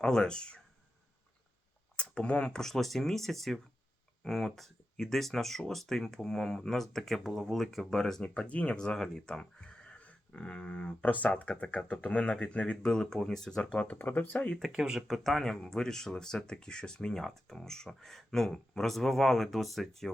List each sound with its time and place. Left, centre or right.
0.0 s speech: centre
2.0 s speech: left
8.2 s speech: left
8.8 s speech: centre
9.6 s a sound: left
11.3 s speech: left
12.8 s speech: centre
13.8 s speech: left
14.3 s speech: left
14.8 s speech: centre